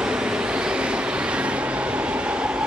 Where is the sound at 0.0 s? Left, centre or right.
Right.